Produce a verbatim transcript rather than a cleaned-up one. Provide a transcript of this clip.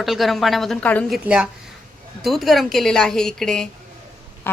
Bottle गरम पाण्यामधून काढून घेतल्या. दूध गरम केलेलं आहे इकडे.